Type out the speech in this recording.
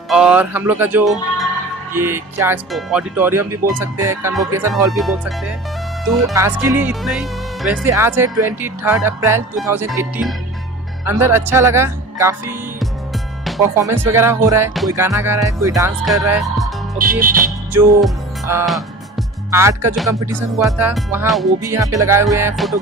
और हम लोग का जो ये क्या इसको ऑडिटोरियम भी बोल सकते हैं, कन्वोकेशन हॉल भी बोल सकते हैं। तो आज के लिए इतना ही। वैसे आज है 23 अप्रैल 2018। अंदर अच्छा लगा, काफ़ी परफॉर्मेंस वगैरह हो रहा है, कोई गाना गा रहा है, कोई डांस कर रहा है। ओके, जो आर्ट का जो कंपटीशन हुआ था वहाँ वो भी यहाँ पे लगाए हुए हैं, फोटो।